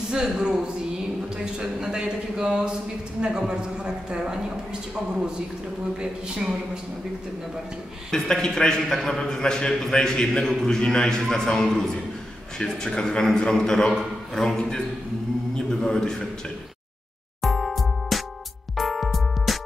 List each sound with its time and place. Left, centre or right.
0.1 s a woman's voice: centre
5.9 s a woman's voice: right
8.1 s a man's voice: centre
15.5 s a man's voice: centre
17.4 s music: centre